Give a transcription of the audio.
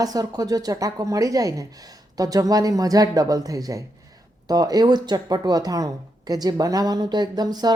સરખો જો ચટાકો મળી જાય ને તો જમવાની મજા જ ડબલ થઈ જાય. તો એવું જ ચટપટું અથાણું કે જે બનાવવાનું તો એકદમ સરળ.